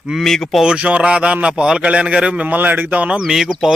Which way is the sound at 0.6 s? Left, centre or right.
Right.